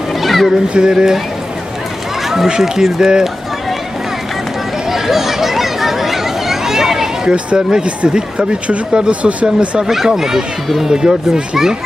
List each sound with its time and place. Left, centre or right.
0.1 s a sound: centre
0.7 s a child's voice: centre
2.2 s run: centre
2.5 s a child's voice: centre
4.9 s a sound: centre
7.3 s speech: centre
9.8 s a child's voice: centre